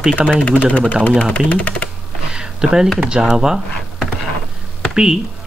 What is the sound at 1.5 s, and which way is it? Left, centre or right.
Speech, left.